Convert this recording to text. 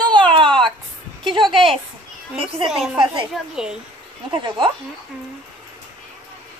Roblox! Que jogo é esse? O que você tem que fazer? Nunca joguei. Nunca jogou?